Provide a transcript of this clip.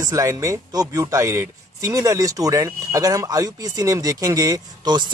इस लाइन में, तो butyrate. Similarly student अगर हम IUPAC name देखेंगे तो